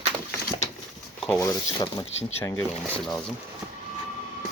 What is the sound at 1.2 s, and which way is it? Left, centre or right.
Speech, centre.